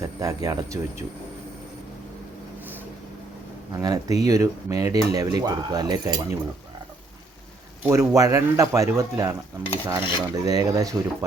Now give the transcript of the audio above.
സെറ്റാക്കി അടച്ചു വെച്ചു. അങ്ങനെ തീ ഒരു മീഡിയം ലെവലിൽ കൊടുക്കുക, അല്ലെ കരിഞ്ഞു പോകും. അപ്പോൾ ഒരു വഴണ്ട പരുവത്തിലാണ് നമുക്ക് ഈ സാധനം കിട്ടുന്നത്. ഇത് ഏകദേശം ഒരു